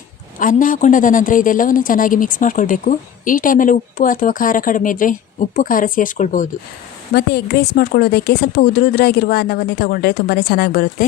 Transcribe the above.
ಅನ್ನ ಹಾಕೊಂಡಾದ ನಂತರ ಇದೆಲ್ಲವನ್ನು ಚೆನ್ನಾಗಿ ಮಿಕ್ಸ್ ಮಾಡ್ಕೊಳ್ಬೇಕು. ಈ ಟೈಮಲ್ಲಿ ಉಪ್ಪು ಅಥವಾ ಖಾರ ಕಡಿಮೆ ಇದ್ದರೆ ಉಪ್ಪು ಖಾರ ಸೇರಿಸ್ಕೊಳ್ಬೋದು. ಮತ್ತು ಎಗ್ ರೈಸ್ ಮಾಡ್ಕೊಳ್ಳೋದಕ್ಕೆ ಸ್ವಲ್ಪ ಉದುರುದ್ರಾಗಿರುವ ಅನ್ನವನ್ನೇ ತಗೊಂಡ್ರೆ ತುಂಬಾ ಚೆನ್ನಾಗಿ ಬರುತ್ತೆ.